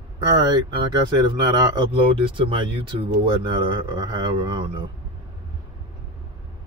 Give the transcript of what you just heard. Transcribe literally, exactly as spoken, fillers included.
All right, like I said, if not, I'll upload this to my YouTube or whatnot, or, or however, I don't know.